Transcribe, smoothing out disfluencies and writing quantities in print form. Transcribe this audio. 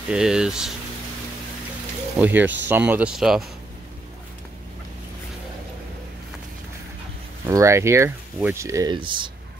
Is we'll hear some of the stuff right here, which is